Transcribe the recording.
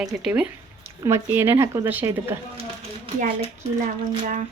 ಇಟ್ಟಿವಿ. ಮತ್ತು ಏನೇನು ಹಾಕೋದು ವರ್ಷ ಇದಕ್ಕೆ? ಯಾಲಕ್ಕಿ, ಲವಂಗ.